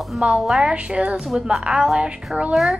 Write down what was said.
My lashes with my eyelash curler.